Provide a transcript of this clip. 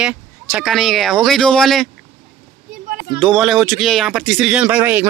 छक्का नहीं गया। हो गई दो बॉलें, दो बॉलें हो चुकी है यहाँ पर। तीसरी गेंद भाई भाई एक।